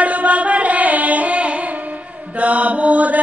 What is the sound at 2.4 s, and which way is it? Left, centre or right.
Mantra, right.